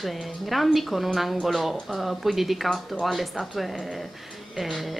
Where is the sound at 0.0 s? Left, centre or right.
Centre.